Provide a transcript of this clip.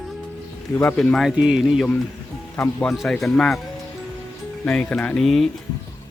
ถือว่าเป็นไม้ที่นิยมทำบอนไซกันมาก ในขณะนี้